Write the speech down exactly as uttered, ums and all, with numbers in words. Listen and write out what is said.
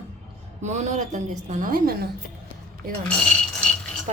మౌనవ్రతం చేస్తున్నావా ఏమన్నా? ఇదిగోండి.